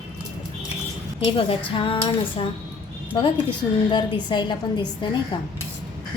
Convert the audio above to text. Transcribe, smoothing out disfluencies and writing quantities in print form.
हे बघा, छान असा, बघा किती सुंदर दिसायला पण दिसतं नाही का.